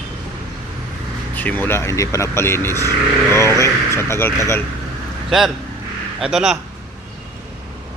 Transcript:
Simula, hindi pa nagpalinis. Okay, sa tagal-tagal. Sir, eto na.